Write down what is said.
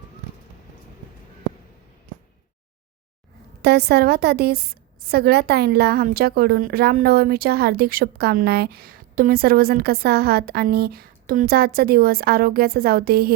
तर सर्वात आधी सगळ्या ताईंना आमच्याकडून रामनवमीच्या हार्दिक शुभकामना आहे. तुम्ही सर्वजण कसा आहात आणि तुमचा आजचा दिवस आरोग्याचा जाऊ दे हे.